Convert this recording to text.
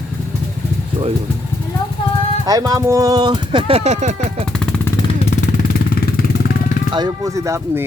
So, ayun. Hello po! Hi, Mamo! Ayun po si Daphne.